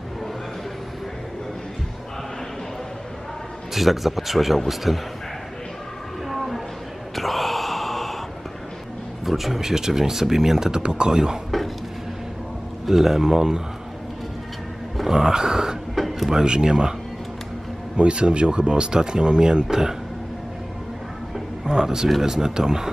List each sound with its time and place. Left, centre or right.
3.7 s a man's voice: centre
6.2 s a sound: centre
7.2 s gasp: centre
9.2 s speech: centre
12.8 s speech: centre
15.0 s speech: centre
15.9 s a sound: centre
16.3 s speech: centre
17.9 s speech: right
21.6 s speech: centre